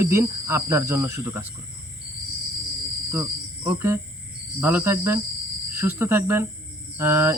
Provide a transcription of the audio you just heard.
দিন আপনার জন্য শুধু কাজ করব। তো ওকে, ভালো থাকবেন, সুস্থ থাকবেন।